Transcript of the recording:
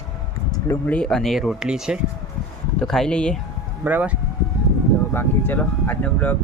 ડુંગળી અને રોટલી છે, તો ખાઈ લઈએ, બરાબર. તો બાકી ચલો, આજનો બ્લોગ.